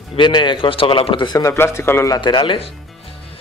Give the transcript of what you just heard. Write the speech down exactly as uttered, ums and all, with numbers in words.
Viene con esto con la protección de plástico a los laterales.